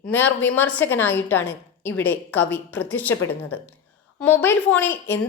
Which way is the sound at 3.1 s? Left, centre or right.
Left.